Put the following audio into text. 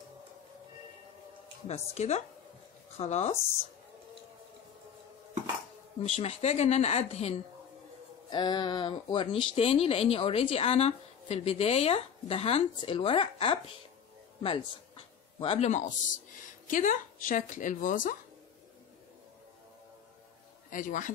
بس كده خلاص، مش محتاجة ان أنا ادهن ورنيش تاني، لاني already أنا في البداية دهنت الورق قبل ما الزق وقبل ما اقص. كده شكل الفازة، ادي واحدة.